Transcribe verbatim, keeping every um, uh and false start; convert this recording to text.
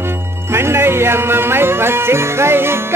Manaya mamay pasiqay.